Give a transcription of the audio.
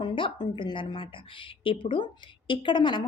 ఉంటుందన్నమాట. ఇప్పుడు ఇక్కడ మనము.